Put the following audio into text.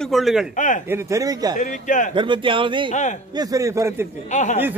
கொள்ளுங்கள் என்று தெரிவிக்க கர்ப்பத்தியானது ஈஸ்வரியை துரத்திட்டு.